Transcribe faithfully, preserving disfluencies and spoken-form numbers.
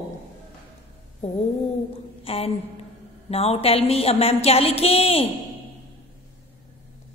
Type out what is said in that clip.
O. And now tell me, अब ma'am क्या लिखें?